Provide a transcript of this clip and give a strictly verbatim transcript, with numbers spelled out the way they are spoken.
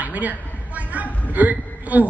ไหมเนี่ย ไหวครับ โอ้